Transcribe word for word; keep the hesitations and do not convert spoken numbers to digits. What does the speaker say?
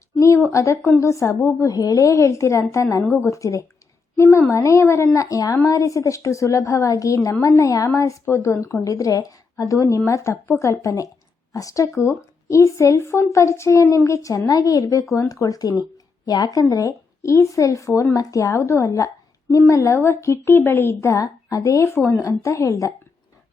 ನೀವು ಅದಕ್ಕೊಂದು ಸಬೂಬು ಹೇಳೇ ಹೇಳ್ತೀರಾ ಅಂತ ನನಗೂ ಗೊತ್ತಿದೆ. ನಿಮ್ಮ ಮನೆಯವರನ್ನು ಯಾಮಾರಿಸಿದಷ್ಟು ಸುಲಭವಾಗಿ ನಮ್ಮನ್ನು ಯಾಮಾರಿಸ್ಬೋದು ಅಂದ್ಕೊಂಡಿದ್ರೆ ಅದು ನಿಮ್ಮ ತಪ್ಪು ಕಲ್ಪನೆ. ಅಷ್ಟಕ್ಕೂ ಈ ಸೆಲ್ ಫೋನ್ ಪರಿಚಯ ನಿಮಗೆ ಚೆನ್ನಾಗೇ ಇರಬೇಕು ಅಂದ್ಕೊಳ್ತೀನಿ. ಯಾಕಂದರೆ ಈ ಸೆಲ್ ಫೋನ್ ಮತ್ಯಾವುದೂ ಅಲ್ಲ, ನಿಮ್ಮ ಲವ್ವರ್ ಕಿಟ್ಟಿ ಬಳಿ ಇದ್ದ ಅದೇ ಫೋನ್ ಅಂತ ಹೇಳ್ದ.